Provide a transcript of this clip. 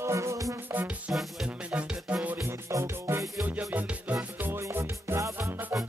Suéltenme ya este torito, que yo ya bien listo estoy. La banda toca.